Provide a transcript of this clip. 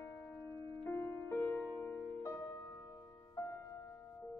(no speech)